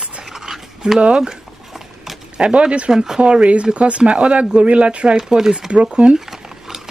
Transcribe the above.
Vlog. I bought this from Currys because my other Gorilla tripod is broken.